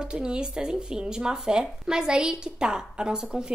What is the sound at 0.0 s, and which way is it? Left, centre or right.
Speech, centre.